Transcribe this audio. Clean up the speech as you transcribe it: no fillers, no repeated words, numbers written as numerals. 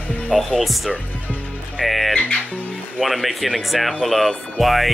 A holster, and want to make you an example of why